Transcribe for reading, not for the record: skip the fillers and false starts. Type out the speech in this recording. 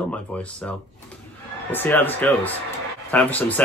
My voice, so we'll see how this goes. Time for some